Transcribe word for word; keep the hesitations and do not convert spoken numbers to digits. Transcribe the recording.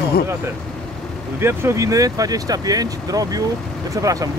No, ja też. Wieprzowiny dwadzieścia pięć, drobiu, przepraszam,